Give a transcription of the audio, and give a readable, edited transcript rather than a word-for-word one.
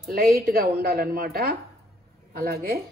లైట్గా ఉండాలన్నమాట. అలాగే.